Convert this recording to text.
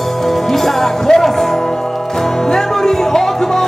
ギターコーラスネムリ大久保。